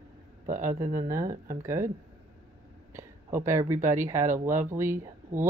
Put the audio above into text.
But other than that, I'm good. Hope everybody had a lovely,